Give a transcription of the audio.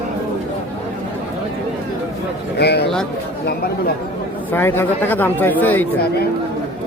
1,60,000 টাকা দাম চাইছে এইটা।